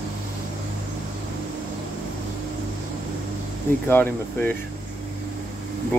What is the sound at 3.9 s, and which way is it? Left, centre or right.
Speech, centre.